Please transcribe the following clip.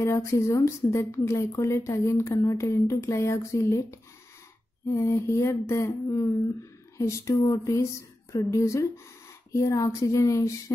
Peroxisomes, that glycolate again converted into glyoxylate. Here the H2O2 is produced. Here oxygenation.